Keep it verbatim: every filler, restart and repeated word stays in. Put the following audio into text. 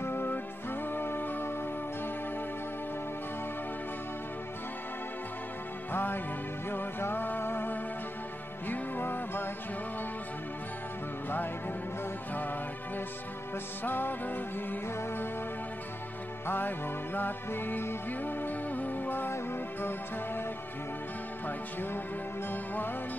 Good fruit. I am your God, you are my chosen, the light in the darkness, the salt of the earth. I will not leave you, I will protect you, my children, the ones.